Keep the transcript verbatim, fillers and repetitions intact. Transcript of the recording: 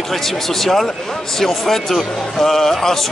L'action sociale, c'est en fait euh, un